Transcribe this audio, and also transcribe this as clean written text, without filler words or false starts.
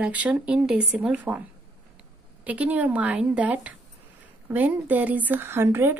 Fraction in decimal form. Take in your mind that when there is 100